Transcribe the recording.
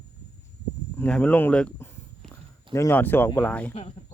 อย่าให้มันลงเลิก เดี๋ยวยอดสิออกบ่หลาย